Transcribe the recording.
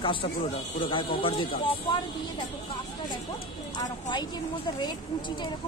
কাজটা পুরোটা, পুরো গায়ে কপার দিয়ে কাজ। কপার দিয়ে দেখো কাজটা দেখো, আর হোয়াইটের মধ্যে রেড কুচিটা এরকম।